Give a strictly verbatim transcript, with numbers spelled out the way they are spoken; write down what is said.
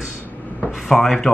Five dollars.